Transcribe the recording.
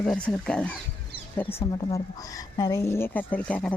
பெருசு இருக்காது, பெருசாக மட்டும் இருக்கும். நிறைய கத்திரிக்காய்.